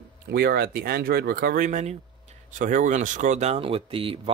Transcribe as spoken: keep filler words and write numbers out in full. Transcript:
We are at the Android recovery menu. So here we're gonna scroll down with the